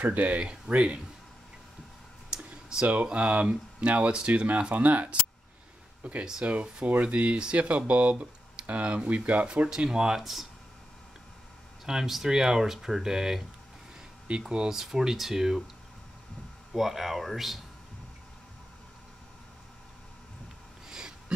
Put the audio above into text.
Per day rating. So now let's do the math on that. Okay, so for the CFL bulb, we've got 14 watts times 3 hours per day equals 42 watt hours.